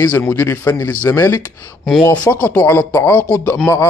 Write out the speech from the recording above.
المدير الفني للزمالك موافقته على التعاقد مع